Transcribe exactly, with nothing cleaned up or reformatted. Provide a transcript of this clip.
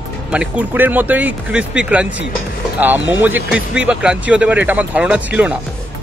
মানে কুরকুরের মতোই crispy crunchy. Momo যে ক্রিস্পি বা ক্রাঞ্চি হতে পারে এটা আমার ধারণা ছিল না।